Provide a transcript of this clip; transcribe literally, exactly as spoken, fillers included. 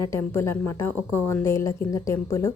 Temple అన్నమాట. ఒక వందేళ్ల కింద టెంపుల్.